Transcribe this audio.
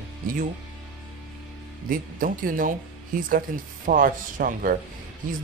You? Don't you know? He's gotten far stronger. He's